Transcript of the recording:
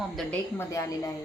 Of the डेकमध्ये आलेलं आहे.